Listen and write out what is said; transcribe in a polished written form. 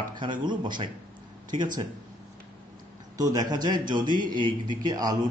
বাটখারাগুলো বসাই, ঠিক আছে? তো দেখা যায় যদি এই দিকে আলুর